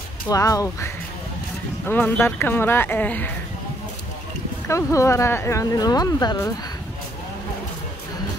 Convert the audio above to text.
واو، المنظر كم رائع، كم هو رائع المنظر.